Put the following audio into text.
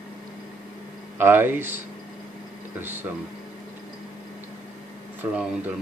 Eyes, there's some flounder.